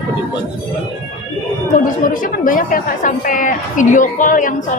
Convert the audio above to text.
Penipuan semua. Modus-modusnya kan banyak ya Kak, sampai video call yang